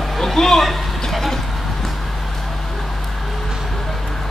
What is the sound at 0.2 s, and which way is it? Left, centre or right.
Speech, centre.